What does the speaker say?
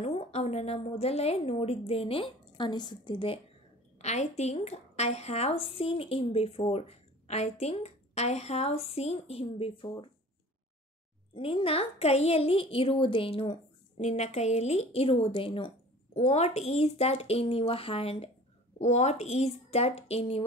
ಅವನನ್ನು ಮೊದಲೇ ನೋಡಿದ್ದೇನೆ ಅನಿಸುತ್ತಿದೆ. I think I have seen him before. I think I have seen him before. ನಿನ್ನ ಕೈಯಲ್ಲಿ ಇರುವುದೇನು? ನಿನ್ನ ಕೈಯಲ್ಲಿ ಇರುವುದೇನು? What is that in your hand? What is that in your